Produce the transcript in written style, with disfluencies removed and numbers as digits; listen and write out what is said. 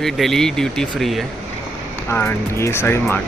ये Delhi duty free है and ये सारी मार्केट।